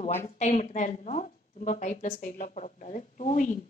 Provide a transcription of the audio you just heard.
One time மட்டும் தான் எழுதணும். திரும்ப 5 + 5லாம் போடக்கூடாது. 2.